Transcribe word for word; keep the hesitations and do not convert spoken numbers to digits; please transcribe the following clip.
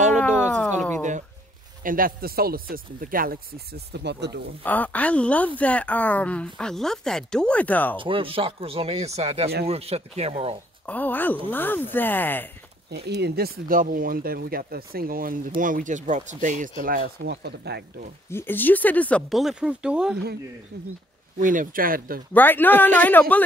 All the doors is gonna be there. And that's the solar system, the galaxy system of the door. Uh, I love that. Um, I love that door though. twelve chakras on the inside. That's yeah. where we'll shut the camera off. Oh, I love that. And even this is the double one. Then we got the single one. The one we just brought today is the last one for the back door. You said it's a bulletproof door? Mm-hmm. Yeah. Mm-hmm. We never tried it though. Right? No, no, no. Ain't no bullet.